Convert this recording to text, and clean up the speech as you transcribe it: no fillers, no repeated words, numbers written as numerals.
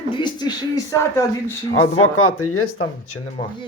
260, а один 60. Адвокати є там чи нема?